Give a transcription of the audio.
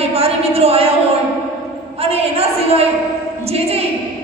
વેપારી મિત્રો આવ્યા હોય અને એના સિવાય જે જે.